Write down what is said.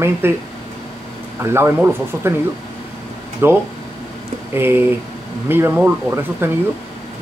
Al la bemol o sol sostenido, do, mi bemol o re sostenido.